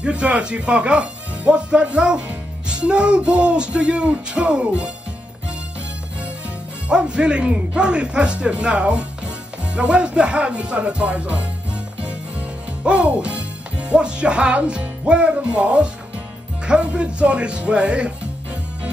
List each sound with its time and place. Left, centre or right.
0.0 s a man's voice: centre
6.9 s a man's voice: centre